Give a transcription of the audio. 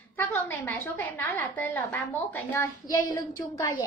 Thắt lưng này mã số của em nó là TL31 cả nhà ơi. Dây lưng chung co giãn.